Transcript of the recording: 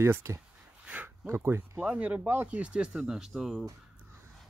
Поездки. Какой? Ну, В плане рыбалки, естественно, что.